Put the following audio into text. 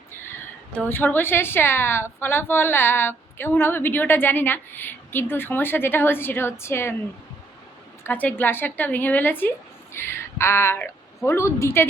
তো সর্বশেষ ফলাফল কেমন হবে ভিডিওটা জানি না, কিন্তু সমস্যা যেটা হয়েছে সেটা হচ্ছে কাঁচের গ্লাস একটা ভেঙে ফেলেছি, আর হলুদ দিতে।